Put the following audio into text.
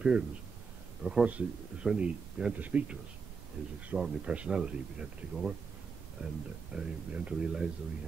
Appearance. But of course, it was when he began to speak to us, his extraordinary personality began to take over, and I began to realise that we